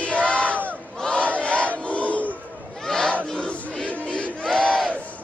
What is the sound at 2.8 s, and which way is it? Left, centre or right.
Battle cry, centre.